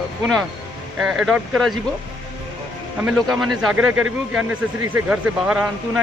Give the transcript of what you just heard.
ପୁନଃ ଆଡପ୍ଟ କରାଯିବ। ଆମେ ଲୋକମାନେ ଆଗ୍ରହ କରିବୁ କି ଅନନେସେସରି ସେ ଘର ସେ ବାହାର ଆନ୍ତୁ।